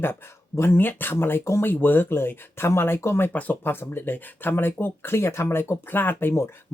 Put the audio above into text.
แบบวันนี้ทำอะไรก็ไม่ work เลยทำอะไรก็ไม่ประสบความสำเร็จเลยทำอะไรก็เครียดทำอะไรก็พลาดไปหมด